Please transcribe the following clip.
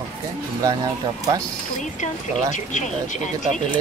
Oke, jumlahnya udah pas. Setelah kita pilih.